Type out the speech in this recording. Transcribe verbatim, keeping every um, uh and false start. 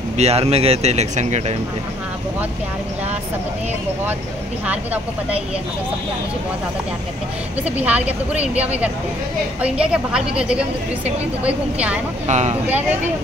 बिहार में गए थे इलेक्शन के टाइम पे। हाँ, बहुत प्यार मिला सबने, बहुत। बिहार में तो आपको पता ही है, मतलब सब लोग मुझे बहुत ज़्यादा प्यार करते हैं। वैसे बिहार के अब तो पूरे इंडिया में करते हैं और इंडिया के बाहर भी करते हैं। हम रिसेंटली दुबई घूम के आए ना, हाँ। दुबई में भी।